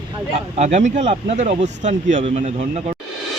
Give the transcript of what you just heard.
আগামীকাল আপনাদের অবস্থান কি হবে, মানে ধর্ণা?